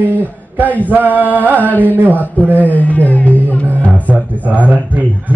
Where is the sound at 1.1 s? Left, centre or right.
Left.